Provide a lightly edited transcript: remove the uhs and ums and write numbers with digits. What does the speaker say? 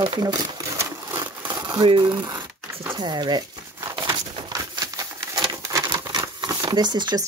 Enough room to tear it. This is just